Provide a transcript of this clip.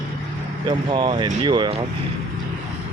ยังพอเห็นอยู่นะครับ